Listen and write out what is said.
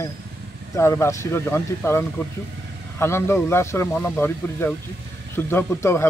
ତାର ବାର୍ଷିକ ଜୟନ୍ତୀ ପାଳନ କରୁଛୁ। ଆନନ୍ଦ ଉଲ୍ଲାସରେ ମନ ଭରିପୁରି ଯାଉଛି। ଶୁଦ୍ଧପୁତ ଭାବ।